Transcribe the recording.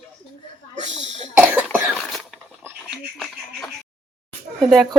দেখো।